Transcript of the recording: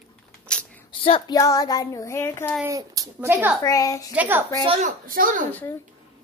What's up, y'all? I got a new haircut. Looking Jacob, fresh. Jacob, show them. Show them.